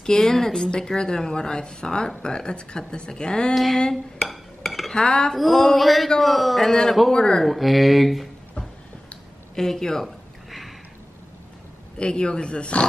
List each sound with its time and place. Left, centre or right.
0.0 s speech: centre
3.5 s a man's voice: centre
3.9 s dishes: centre
4.9 s speech: left
5.3 s a man's voice: centre
7.4 s a man's voice: centre
9.6 s speech: centre
10.0 s a sound: centre
12.0 s speech: left